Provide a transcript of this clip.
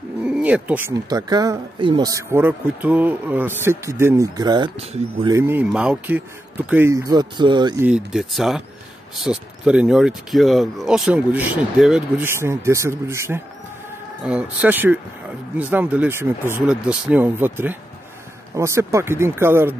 Не е точно така. Има си хора, които всеки ден играят, и големи, и малки. Тук идват и деца с треньори такива 8 годишни, 9 годишни, 10 годишни. Сега ще, не знам дали ще ми позволят да снимам вътре, ама все пак един кадър.